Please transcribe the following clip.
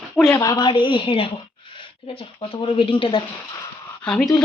ওরে বাবা রে, হে দেখো, ঠিক আছে, কত বড় বেডিংটা দেখো। আমি তুলতে।